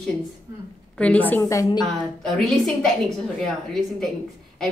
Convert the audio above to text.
Releasing technique. Releasing techniques. Sorry, yeah, releasing techniques.